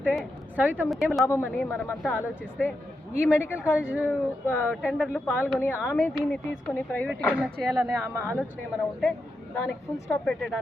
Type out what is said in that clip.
సవితమ్మ ఏం లాభం అని మనమంతా ఆలోచిస్తే, ఈ మెడికల్ కాలేజ్ టెండర్లు పాల్గొని ఆమె దీన్ని తీసుకొని ప్రైవేటీకరణ చేయాలనే ఆమె ఆలోచన ఏమైనా ఉంటే దానికి ఫుల్ స్టాప్ పెట్టడానికి.